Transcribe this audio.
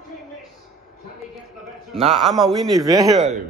Nah, I'ma win eventually.